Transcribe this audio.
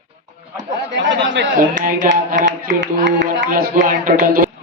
पुन्हा एकदा खराब चेंडू, 1 + 1, टोटल 2.